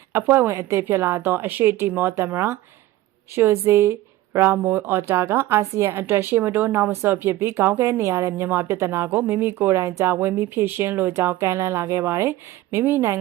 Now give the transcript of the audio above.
အဖွဲ့ဝင်အသစ်ဖြစ်လာသောအရှေ့တီမောသမ္မတရှိုဇေရာမိုအော်တာကအာဆီယံအတွက်ရှေ့မတိုးနောက်မဆုတ်ဖြစ်ပြီးခေါင်းခဲနေရတဲ့မြန်မာပြဿနာကိုမိမိကိုယ်တိုင်ကြားဝင်ပြီးဖြေရှင်းလိုကြောင်းကမ်းလှမ်းလာခဲ့ပါတယ်။မိမိနိုင်